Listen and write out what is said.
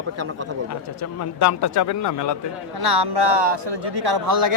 সাপেক্ষে আমরা কথা বলবো। আচ্ছা আচ্ছা, মানে দামটা চাবেন না মেলাতে? না, আমরা আসলে যদি কারো ভালো লাগে।